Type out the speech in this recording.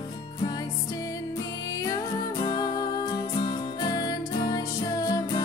Christ in me arise, and I shall.